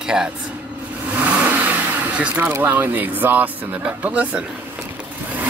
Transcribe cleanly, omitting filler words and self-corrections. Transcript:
Cats. It's just not allowing the exhaust in the back. But listen.